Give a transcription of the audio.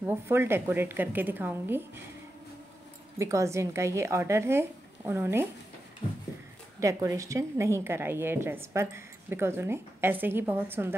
वो full decorate करके दिखाऊंगी, because जिनका ये ऑर्डर है उन्होंने डेकोरेशन नहीं कराई है ड्रेस पर, because उन्हें ऐसे ही बहुत सुंदर।